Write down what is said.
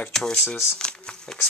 Choices.